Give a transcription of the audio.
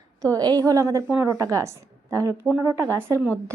তো এই হলো আমাদের 15টা গাছ। তাহলে 15টা গাছের মধ্যে।